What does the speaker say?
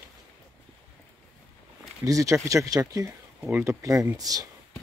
Lizzie, Chucky, Chucky, Chucky, all the plants.